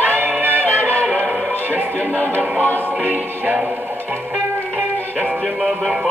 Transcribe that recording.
Счастье надо повстречать. Счастье надо.